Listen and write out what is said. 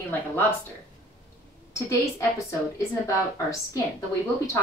Like a lobster. Today's episode isn't about our skin, though we will be talking.